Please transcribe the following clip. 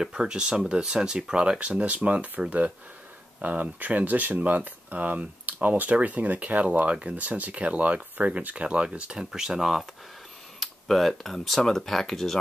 To purchase some of the Scentsy products, and this month for the transition month, almost everything in the catalog, in the Scentsy catalog, fragrance catalog, is 10% off. But some of the packages